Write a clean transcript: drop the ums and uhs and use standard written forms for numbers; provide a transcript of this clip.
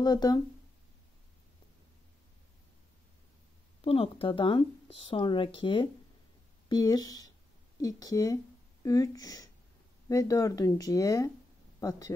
Doladım. Bu noktadan sonraki 1, 2, 3 ve dördüncüye batıyorum.